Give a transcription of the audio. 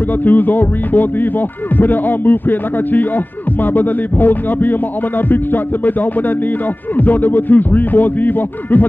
Bigger twos or Reebos either. Put it on, move quick like a cheater. My brother leave holes and I be in my arm and a big shot to me down with a Nina. Don't do it twos, Reebos either.